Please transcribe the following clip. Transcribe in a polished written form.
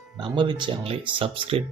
நமது சேனலை சப்ஸ்கிரைப்.